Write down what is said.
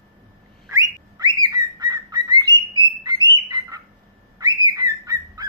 (no speech)